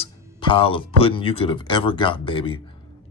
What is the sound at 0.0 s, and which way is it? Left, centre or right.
Speech, centre.